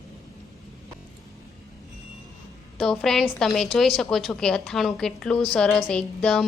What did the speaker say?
તો ફ્રેન્ડ્સ, તમે જોઈ શકો છો કે અથાણું કેટલું સરસ એકદમ.